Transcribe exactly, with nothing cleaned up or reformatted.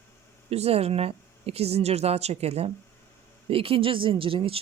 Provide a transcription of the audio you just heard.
Üzerine iki zincir daha çekelim. Ve ikinci zincirin içine.